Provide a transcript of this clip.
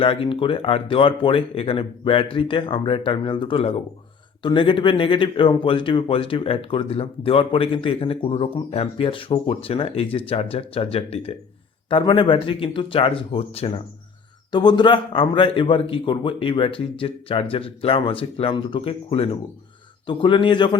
Plug in করে আর দেওয়ার পরে এখানে ব্যাটারিতে আমরা টার্মিনাল দুটো লাগাবো। তো নেগেটিভে নেগেটিভ এবং পজিটিভে পজিটিভ অ্যাড করে দিলাম। দেওয়ার পরে কিন্তু এখানে কোনো রকম অ্যাম্পিয়ার শো করছে না এই যে চার্জারটিতে, তার মানে ব্যাটারি কিন্তু চার্জ হচ্ছে না। তো বন্ধুরা, আমরা এবার কি করব, এই ব্যাটারির যে চার্জার ক্লাম আছে, ক্লাম দুটোকে খুলে নেব। তো খুলে নিয়ে যখন